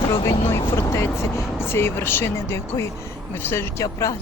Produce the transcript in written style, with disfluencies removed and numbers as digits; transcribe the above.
Старовинної фортеці і цієї вершини, до якої ми все життя прагнемо.